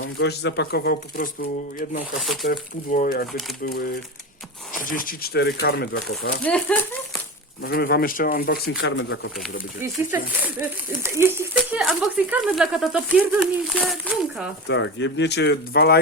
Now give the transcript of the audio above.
Gość zapakował po prostu jedną kasetę w pudło, jakby tu były 34 karmy dla kota. Możemy wam jeszcze unboxing karmy dla kota zrobić, jak Jeśli chcecie unboxing karmy dla kota, to pierdolnijcie dzwonka. Tak, jebniecie dwa.